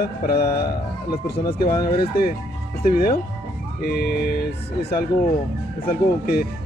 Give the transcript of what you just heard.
Para las personas que van a ver este video, es algo que